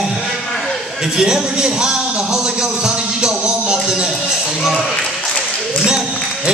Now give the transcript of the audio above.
If you ever get high on the Holy Ghost, honey, you don't want nothing else. Amen. Never.